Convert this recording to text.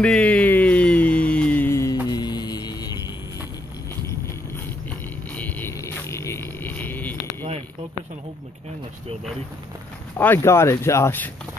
Ryan, focus on holding the camera still, buddy. I got it, Josh.